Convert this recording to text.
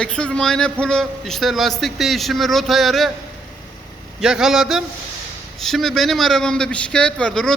Egzoz muayene pulu, işte lastik değişimi, rota ayarı yakaladım. Şimdi benim arabamda bir şikayet vardı.